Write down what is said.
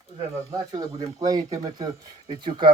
Вже назначили, будемо клеїти ми цю камеру.